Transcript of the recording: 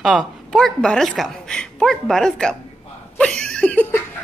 Oh, pork barrel cup. Pork barrel cup.